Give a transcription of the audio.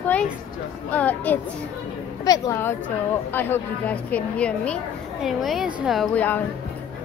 Place. It's a bit loud, so I hope you guys can hear me. Anyways, we are.